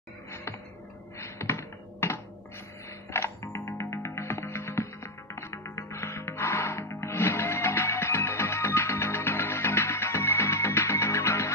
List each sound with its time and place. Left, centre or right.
1.2 s computer keyboard: left
3.1 s music: left